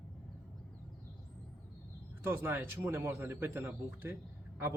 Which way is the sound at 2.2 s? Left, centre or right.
Right.